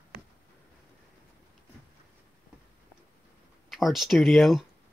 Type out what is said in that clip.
Art Studio.